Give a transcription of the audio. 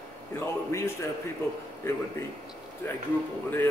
You know, we used to have people, it would be that group over there.